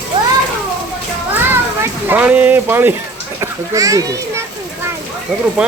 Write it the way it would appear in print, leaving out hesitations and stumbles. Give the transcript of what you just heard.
પાણી પાણી કરી દીધું. નકરું.